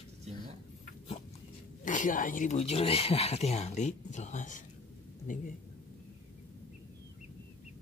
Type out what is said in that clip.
Cicingnya. Iya, ini bujur deh. Tingali jelas. Ini ge.